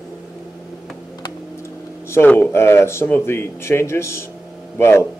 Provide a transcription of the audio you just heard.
So, some of the changes, well,